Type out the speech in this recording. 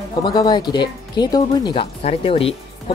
駒川駅で系統分離がされており、駒